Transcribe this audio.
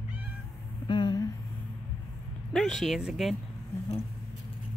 There she is again.